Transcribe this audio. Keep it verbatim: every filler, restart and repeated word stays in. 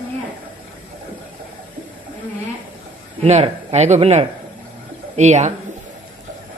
Bener, kayak gue bener. Iya.